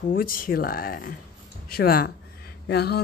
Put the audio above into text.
鼓起来，是吧？然后。